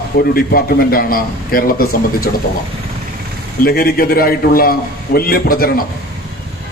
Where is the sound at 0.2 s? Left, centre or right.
Left.